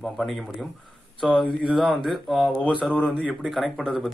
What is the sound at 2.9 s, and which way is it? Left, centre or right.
Speech, centre.